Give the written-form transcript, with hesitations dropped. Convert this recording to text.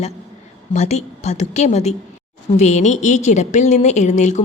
മതി, പതുക്കെ മതി. വേണി ഈ കിടപ്പിൽ നിന്ന് എഴുന്നേൽക്കും.